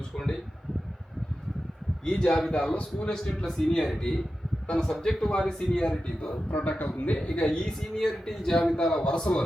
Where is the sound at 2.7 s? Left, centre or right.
Left.